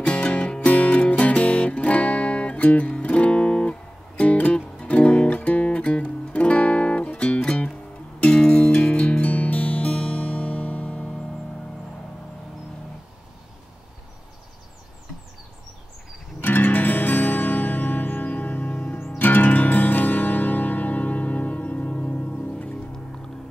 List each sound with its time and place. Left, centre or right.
0.0 s music: left
16.3 s music: left